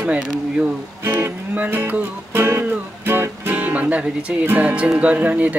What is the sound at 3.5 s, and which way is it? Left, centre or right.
Speech, right.